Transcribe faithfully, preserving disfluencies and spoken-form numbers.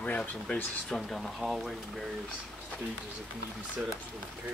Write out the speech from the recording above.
We have some basses strung down the hallway in various stages of needing setups for repair.